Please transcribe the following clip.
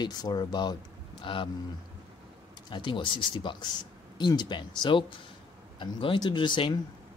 For about I think it was $60 in Japan. So I'm going to do the same.